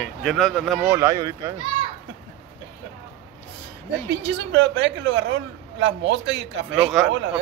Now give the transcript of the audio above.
Ya anda modo light ahorita, ¿eh? El pinche sombrero, parece que lo agarraron las moscas y el café y todo, la